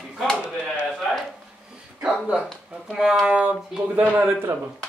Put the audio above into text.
E caldă de aia, așa? Cam da. Acum Bogdan are treabă.